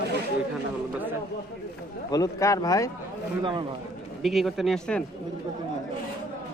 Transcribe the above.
এখানে হলুদ আছে। হলুদ কার ভাই? হলুদ আমার ভাই। বিক্রি করতে নিয়ে আসছেন? বিক্রি করতে নিয়ে।